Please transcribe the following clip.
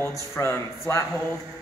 Holds from flat hold